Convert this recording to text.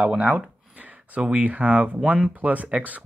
That one out. So we have 1 plus x.